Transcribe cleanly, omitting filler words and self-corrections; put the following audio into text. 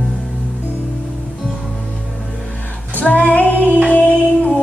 Playing.